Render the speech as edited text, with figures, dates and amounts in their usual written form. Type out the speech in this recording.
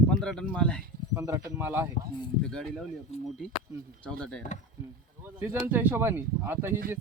15 ton माल आहे. 15 ton माल आहे. ते गाडी लावली आपण मोठी, 14 टायर. सीझनच्या हिशोबाने आता ही जी.